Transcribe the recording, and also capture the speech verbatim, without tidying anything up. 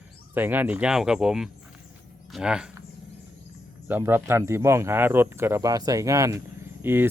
ใส่งานอีกยาวครับผม นะ สำหรับท่านที่มองหารถกระบะใส่งาน อี